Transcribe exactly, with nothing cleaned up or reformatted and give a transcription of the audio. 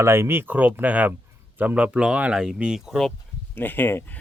อะไรมีครบนะครับสำหรับล้ออะไรมีครบนี่